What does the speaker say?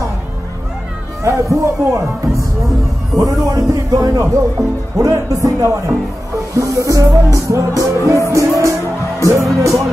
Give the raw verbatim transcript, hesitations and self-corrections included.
Hey, four more. You don't know anything going on. You don't let me sing that one. Do you never use to Yeah, we never.